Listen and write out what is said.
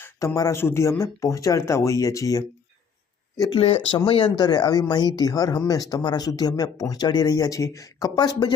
તમારા સુધી અમે પહોંચાડતા હોઈએ છીએ. એટલે સમયાંતરે આવી માહિતી હર હંમેશ તમારા સુધી અમે પહોંચાડી રહ્યા છીએ. કપાસ બજાર.